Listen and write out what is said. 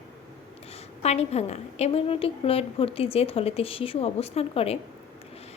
পানি ভাঙা, amniotic fluid ভর্তি যে থলেতে শিশু অবস্থান করে।